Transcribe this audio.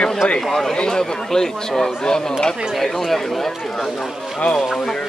I don't have a plate, so do you have a napkin? I don't have a napkin. Oh, you're.